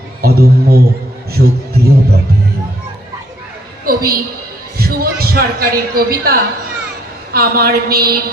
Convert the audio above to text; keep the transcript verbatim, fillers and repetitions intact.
অদম্য শক্তিও বটে। কবি সুবোধ সরকারের কবিতা আমার মেয়ের।